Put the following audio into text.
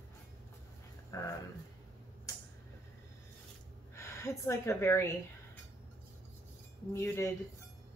It's like a very muted.